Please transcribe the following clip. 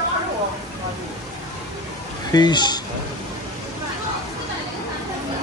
Fish.